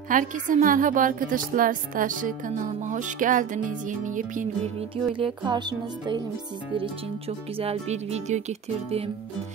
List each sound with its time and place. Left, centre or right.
0.1 s speech: right